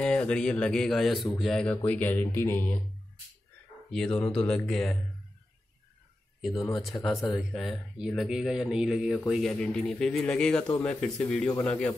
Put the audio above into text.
अगर ये लगेगा या सूख जाएगा कोई गारंटी नहीं है। ये दोनों तो लग गया है, ये दोनों अच्छा खासा दिख रहा है। ये लगेगा या नहीं लगेगा कोई गारंटी नहीं है। फिर भी लगेगा तो मैं फिर से वीडियो बना के।